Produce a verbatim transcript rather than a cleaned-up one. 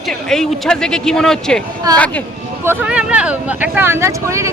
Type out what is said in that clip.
এই উচ্ছ্বাস দেখে কি মনে হচ্ছে কাকে? প্রথমে আমরা উম, একটা আন্দাজ করে।